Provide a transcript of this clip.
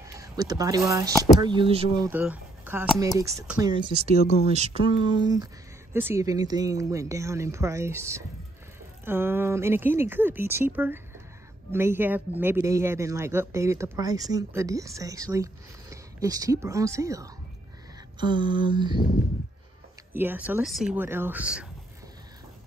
With the body wash, per usual, the cosmetics clearance is still going strong. Let's see if anything went down in price. And again, it could be cheaper. Maybe they haven't like updated the pricing, but this actually is cheaper on sale. Yeah, so let's see what else.